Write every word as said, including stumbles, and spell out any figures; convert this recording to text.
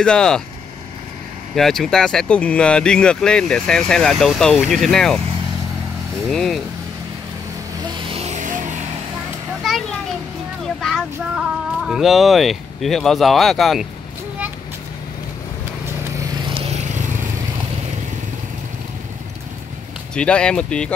Bây giờ chúng ta sẽ cùng đi ngược lên để xem xem là đầu tàu như thế nào. Ừ. Đúng rồi, tín hiệu báo gió à con. Chỉ đợi em một tí con.